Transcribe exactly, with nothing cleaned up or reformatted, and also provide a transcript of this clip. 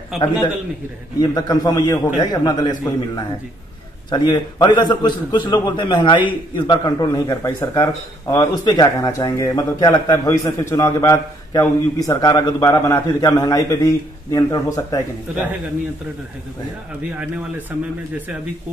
अपना दल में ही रहेगा। ये मतलब कंफर्म ये हो गया कि अपना दल इसको ही मिलना है। चलिए, और इधर सर कुछ कुछ लोग बोलते हैं महंगाई इस बार कंट्रोल नहीं कर पाई सरकार, और उस पर क्या कहना चाहेंगे? मतलब क्या लगता है भविष्य में फिर चुनाव के बाद क्या यूपी सरकार अगर दोबारा बनाती है तो क्या महंगाई पे भी नियंत्रण हो सकता है कि नहीं? रहेगा, नियंत्रण रहेगा भैया। अभी आने वाले समय में जैसे अभी।